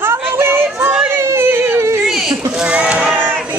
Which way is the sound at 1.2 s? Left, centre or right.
Right.